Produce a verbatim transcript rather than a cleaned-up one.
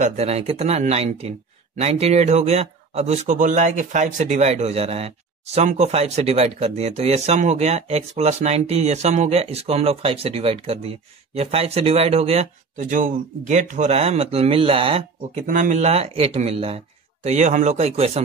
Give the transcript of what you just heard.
कर दे रहे हैं, कितना, nineteen, nineteen add हो गया। अब उसको बोल रहा है कि फाइव से डिवाइड हो जा रहा है, सम को फाइव से डिवाइड कर दिए तो ये सम हो गया x plus nineteen, ये सम हो गया, इसको हम लोग फाइव से डिवाइड कर दिए, ये फाइव से डिवाइड हो गया तो जो गेट हो रहा है मतलब मिल रहा है वो कितना मिल रहा है, एट मिल रहा है। तो ये हम लोग का इक्वेशन।